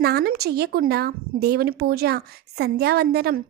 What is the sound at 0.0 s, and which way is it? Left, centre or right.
Speech, right.